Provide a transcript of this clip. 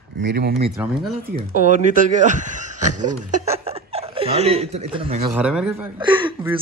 मेरी मम्मी इतना महंगा लाती है। और नहीं तो क्या। साले इतना महंगा खा रहा है मेरे पास।